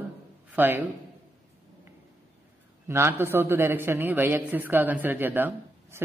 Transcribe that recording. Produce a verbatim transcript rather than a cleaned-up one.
Five. North south direction ని why axis గా consider చేద్దాం. సో.